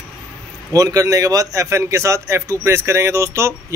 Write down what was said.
On करने के बाद FN के साथ F2 press करेंगे दोस्तों।